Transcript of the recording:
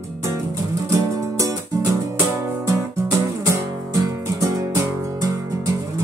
(no speech)